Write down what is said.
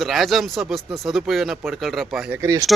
ರಾಜಹಂಸ ಬಸ್ನ ಸದುಪಯೋಗನ ಪಡ್ಕೊಳ್ರಪ್ಪ. ಯಾಕಂದ್ರೆ ಎಷ್ಟೋ.